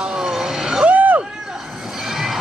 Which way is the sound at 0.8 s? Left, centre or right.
Right.